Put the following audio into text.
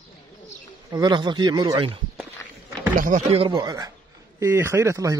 هذا الأخضر كي يعملوا عينه، الأخضر كي يضربوا. إيه خيرات الله.